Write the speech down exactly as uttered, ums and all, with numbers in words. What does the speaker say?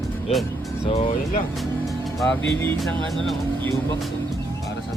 Yun. So, yun lang. Mabilis ang ano lang, oh, U-box oh, para sa